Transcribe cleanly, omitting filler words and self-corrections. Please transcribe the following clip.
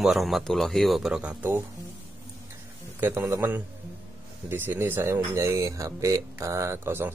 Warahmatullahi wabarakatuh. Oke teman-teman, di sini saya mempunyai HP A01.